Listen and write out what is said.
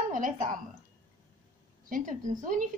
وليس امرا، عشان انتوا بتنسوني في.